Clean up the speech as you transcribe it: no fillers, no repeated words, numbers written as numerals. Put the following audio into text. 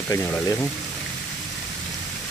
Cañaveralejo.